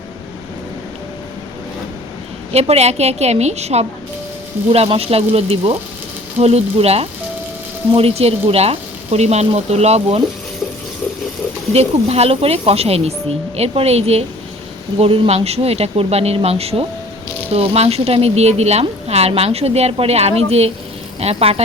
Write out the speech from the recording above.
এরপর একে একে আমি সব গুঁড়া মশলাগুলো দিব। হলুদ গুঁড়া, মরিচের গুঁড়া, পরিমাণ মতো লবণ দিয়ে খুব ভালো করে কষাই নিছি। এরপরে এই যে গরুর মাংস, এটা কোরবানির মাংস, তো মাংসটা আমি দিয়ে দিলাম। আর মাংস দেওয়ার পরে আমি যে পাটা